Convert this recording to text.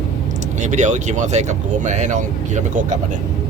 นี่พี่เดี๋ยวก็ขี่มอเตอร์ไซค์กลับกับผมมาให้น้องขี่รถไมคโครกลับมาเลย